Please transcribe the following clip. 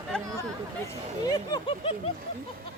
তার মধ্যে উঠে পড়েছি তলায় মাটিতে মাটি।